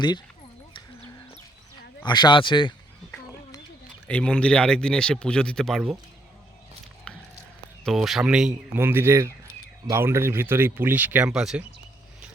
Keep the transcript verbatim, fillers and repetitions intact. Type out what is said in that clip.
মন্দির। আশা আছে এই মন্দিরে আরেকদিন এসে পুজো দিতে পারবো। তো সামনেই মন্দিরের বাউন্ডারির ভিতরেই পুলিশ ক্যাম্প আছে।